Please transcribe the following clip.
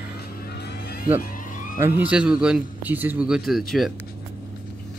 Look, he says we're going. He says we're going to the trip.